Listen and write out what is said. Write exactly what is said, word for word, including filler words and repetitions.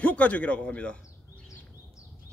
효과적이라고 합니다.